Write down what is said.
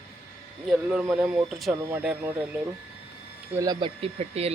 ಎಲ್ಲರ ಮನೆ ಮೋಟ್ರ್ ಚಾಲು ಮಾಡ್ಯಾರ ನೋಡ್ರಿ ಎಲ್ಲರೂ. ಇವೆಲ್ಲ ಬಟ್ಟಿ ಪಟ್ಟಿ.